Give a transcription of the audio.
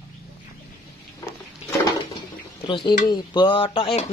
Terus ini botoke.